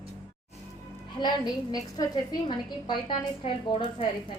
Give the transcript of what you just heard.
Hello అండి, next వచ్చేసి మనకి పైథానీ స్టైల్ బోర్డర్ శారీస్.